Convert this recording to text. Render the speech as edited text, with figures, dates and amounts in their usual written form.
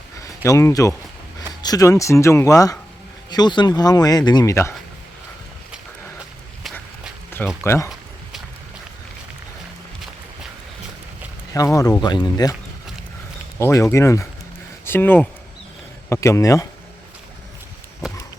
영조, 추존 진종과 효순 황후의 능입니다. 들어가 볼까요? 향화로가 있는데요. 여기는 신로밖에 없네요.